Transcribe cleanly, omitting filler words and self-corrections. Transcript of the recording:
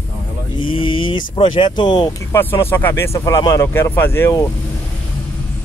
E esse projeto, o que passou na sua cabeça? Falar, mano, eu quero fazer o.